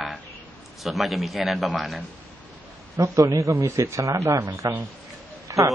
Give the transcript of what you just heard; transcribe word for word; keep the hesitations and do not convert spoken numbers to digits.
ส่วนมากจะมีแค่นั้นประมาณนั้น นกตัวนี้ก็มีสิทธิ์ชนะได้เหมือนกัน ถ้า